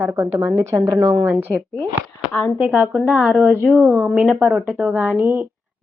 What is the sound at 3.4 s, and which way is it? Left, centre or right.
Speech, right.